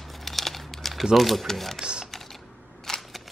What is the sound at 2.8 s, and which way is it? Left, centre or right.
Single-lens reflex camera, centre.